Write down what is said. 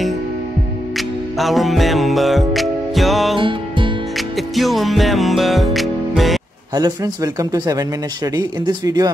I remember you if you remember me. Hello friends, welcome to 7 Minute Study. In this video,